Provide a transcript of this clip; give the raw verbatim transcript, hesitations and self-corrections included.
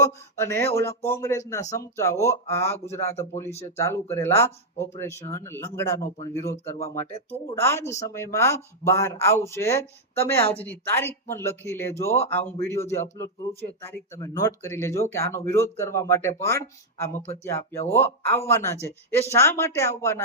અને ઓલા કોંગ્રેસના સમચાઓ આ ગુજરાત પોલીસે ચાલુ કરેલા ઓપરેશન લંગડાનો પણ વિરોધ કરવા માટે થોડા જ સમયમાં બહાર આવશે. તમે આજની તારીખ પણ લખી લેજો. આ હું વિડીયો જે અપલોડ કરું છું એ તારીખ તમે નોટ કરી લેજો કે આનો વિરોધ કરવા માટે પણ આ મફતિયા આપ્યાઓ આવવાના છે. એ શા માટે આવવાના?